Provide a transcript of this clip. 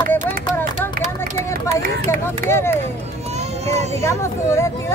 De buen corazón que anda aquí en el país, que no quiere que digamos su identidad.